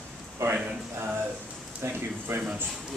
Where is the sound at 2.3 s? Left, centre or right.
Right.